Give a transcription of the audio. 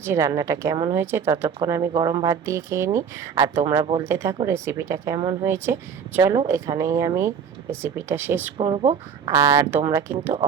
যে রান্নাটা কেমন হয়েছে। ততক্ষণ আমি গরম ভাত দিয়ে খেয়ে নিই, আর তোমরা বলতে থাকো রেসিপিটা কেমন হয়েছে। চলো এখানেই আমি রেসিপিটা শেষ করব। আর তোমরা কিন্তু